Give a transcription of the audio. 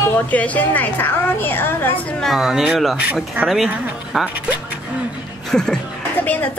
伯爵鲜奶茶哦，你也饿了是吗？啊，你饿了。OK，好了没？啊。嗯。这边的。